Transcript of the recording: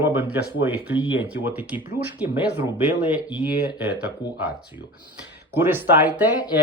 Робимо для своїх клієнтів отакі плюшки, ми зробили і таку акцію. Користайте.